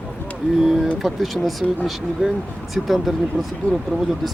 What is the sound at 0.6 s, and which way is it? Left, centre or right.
Speech, centre.